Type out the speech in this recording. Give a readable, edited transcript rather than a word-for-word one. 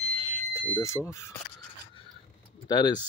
Turn this off. That is